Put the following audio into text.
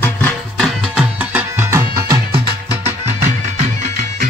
(no speech)